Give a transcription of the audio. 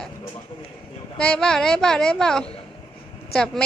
ได้เปล่าได้เปล่าได้เปล่า จับไม่